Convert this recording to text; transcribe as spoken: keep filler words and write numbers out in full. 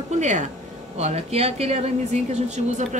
Colher. Olha, aqui é aquele aramezinho que a gente usa pra